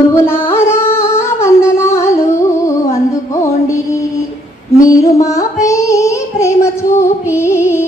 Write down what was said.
గురువులారా వందనాలు అందుకోండి, మీరు మాపై ప్రేమ చూపి.